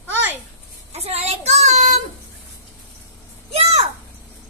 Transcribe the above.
Hoi. Assalamualaikum. Yo.